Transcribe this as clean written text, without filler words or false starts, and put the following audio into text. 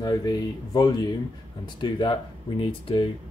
Know the volume, and to do that we need to do